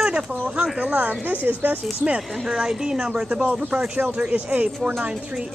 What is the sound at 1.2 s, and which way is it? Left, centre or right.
Speech, right.